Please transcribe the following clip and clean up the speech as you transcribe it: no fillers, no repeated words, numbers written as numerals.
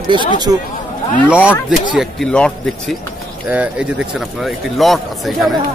বেশ কিছু লট দেখছি, একটি লট দেখছি, এই যে দেখছেন আপনারা, একটি লট আছে এখানে।